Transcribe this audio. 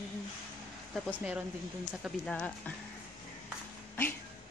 Tapos meron din dun sa kabila. Ay!